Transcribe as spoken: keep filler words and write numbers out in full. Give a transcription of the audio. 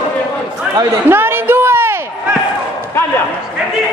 Davide. Non in due! Cambia!